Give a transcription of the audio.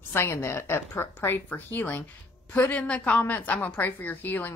Saying that, prayed for healing, put in the comments, I'm going to pray for your healing.